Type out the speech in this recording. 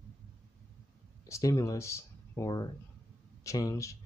stimulus or change.